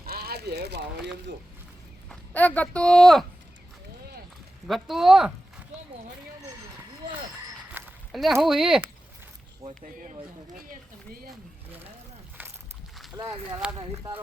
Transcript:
આ બે બાવળી એમ જો. એ ગતુ, ગતુ, એટલે હું હી. અલા, વહેલા નહીં તારો.